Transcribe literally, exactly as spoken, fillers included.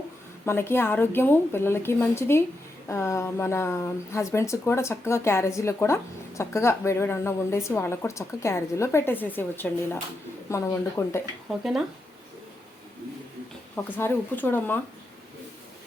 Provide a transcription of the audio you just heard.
మనకి ఆరోగ్యము, పిల్లలకి మంచిది. మన హస్బెండ్స్కి కూడా చక్కగా క్యారేజీలో కూడా చక్కగా వేడివేడి అన్నం వండేసి వాళ్ళకు కూడా చక్కగా క్యారేజీలో పెట్టేసేసి వచ్చండి ఇలా మనం వండుకుంటే. ఓకేనా? ఒకసారి ఉప్పు చూడమ్మా.